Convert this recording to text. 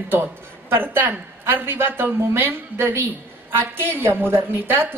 Tot. Per tant, ha arribat el moment de dir aquella modernitat.